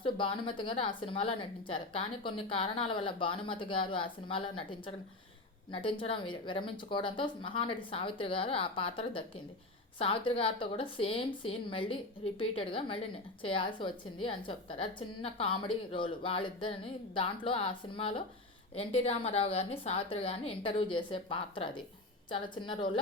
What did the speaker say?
భానుమతి గారు ఆ సినిమాలో నటించారు. కానీ కొన్ని కారణాల వల్ల భానుమతి గారు ఆ సినిమాలో నటించడం విరమించుకోవడంతో మహానటి సావిత్రి గారు ఆ పాత్ర దక్కింది. సావిత్రి గారితో కూడా సేమ్ సీన్ మళ్ళీ రిపీటెడ్గా మళ్ళీ చేయాల్సి వచ్చింది అని చెప్తారు. అది చిన్న కామెడీ రోలు. వాళ్ళిద్దరిని దాంట్లో ఆ సినిమాలో ఎన్టీ రామారావు గారిని సావిత్రి గారిని ఇంటర్వ్యూ చేసే పాత్ర అది. చాలా చిన్న రోల్లో.